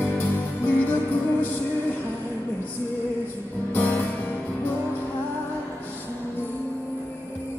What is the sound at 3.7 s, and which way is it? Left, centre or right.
Music, left.